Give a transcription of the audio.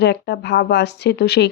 একটা ভাব আসছে, তো সেই।